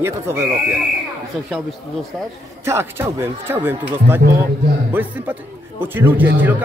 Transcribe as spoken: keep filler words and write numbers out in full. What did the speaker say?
Nie to co w Europie. I co, chciałbyś tu zostać? Tak, chciałbym, chciałbym tu zostać, bo, bo jest sympatyczny, bo ci ludzie, ci lokalni.